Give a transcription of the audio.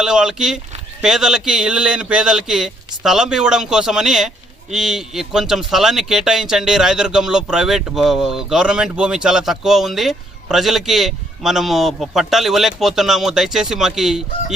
వాళ్ళకి, పేదలకి, ఇల్లు లేని పేదలకి స్థలం ఇవ్వడం కోసమని ఈ కొంచెం స్థలాన్ని కేటాయించండి. రాయదుర్గంలో ప్రైవేట్ గవర్నమెంట్ భూమి చాలా తక్కువ ఉంది, ప్రజలకి మనము పట్టాలు ఇవ్వలేకపోతున్నాము. దయచేసి మాకు ఈ